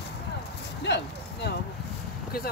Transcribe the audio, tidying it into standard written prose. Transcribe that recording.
No. No, because